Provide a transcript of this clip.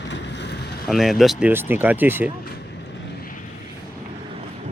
અને 10 દિવસની કાચી છે.